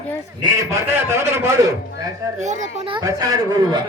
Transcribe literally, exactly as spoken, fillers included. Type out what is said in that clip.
నీ భర్త తర్వాత పాడు. ప్రసాద్ గురువు.